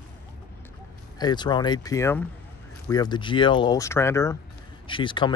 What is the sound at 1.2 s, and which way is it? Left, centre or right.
Speech, centre.